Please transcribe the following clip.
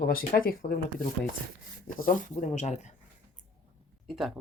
По вашій хаті, коли воно підрухається. І потім будемо жарити. І так.